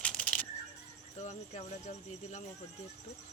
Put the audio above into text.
তো আমি কেওড়া জল দিয়ে দিলাম ওপর দিয়ে একটু।